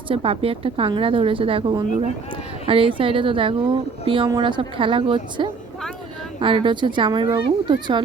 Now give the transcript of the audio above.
বাপি একটা কাঁকড়া ধরেছে দেখো বন্ধুরা। আর এই সাইডে তো দেখো প্রিয়ম ওরা সব খেলা করছে। আর এটা হচ্ছে জামাইবাবু। তো চলো।